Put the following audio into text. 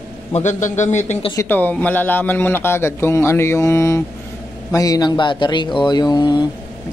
Magandang gamitin kasi to, malalaman mo na kagad kung ano yung mahinang battery o yung